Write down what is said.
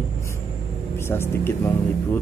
Bisa sedikit menghibur.